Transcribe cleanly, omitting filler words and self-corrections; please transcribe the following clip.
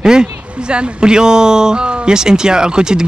إيه؟ جنى. قولي آه. Yes، انت كنت.